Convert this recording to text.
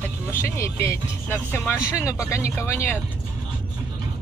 В машине и петь на всю машину, пока никого нет.